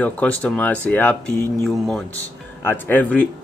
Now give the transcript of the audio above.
Your customers a happy new month at every